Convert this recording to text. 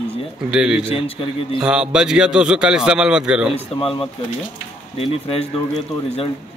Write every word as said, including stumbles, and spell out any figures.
दीजिए, daily change करके दीजिए। हाँ, बच गया तो उसको कल इस्तेमाल मत करो। कल इस्तेमाल मत करिए, डेली फ्रेश दोगे तो रिजल्ट।